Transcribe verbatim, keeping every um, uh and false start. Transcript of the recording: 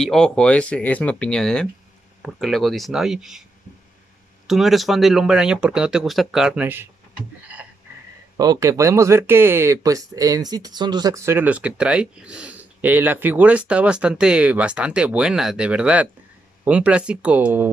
Y ojo, es, es mi opinión, ¿eh? Porque luego dicen: "Ay, tú no eres fan del Hombre Araña porque no te gusta Carnage". Ok, podemos ver que pues en sí son dos accesorios los que trae. Eh, la figura está bastante, bastante buena, de verdad. Un plástico.